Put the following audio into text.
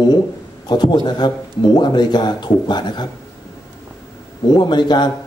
ขอโทษนะครับ หมูอเมริกาถูกกว่านะครับ หมูอเมริกา